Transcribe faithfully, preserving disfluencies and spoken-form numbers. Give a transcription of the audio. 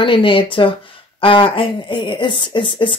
In it. Uh, and it's, it's, it's.